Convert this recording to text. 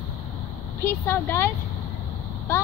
Peace out, guys.